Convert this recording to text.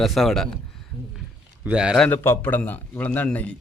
ரசவடை வேற அந்த பப்படம் தான். இவ்வளோ தான் அன்னைக்கு.